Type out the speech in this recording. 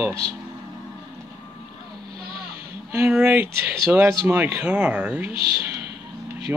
Close. Alright, so that's my cars. If you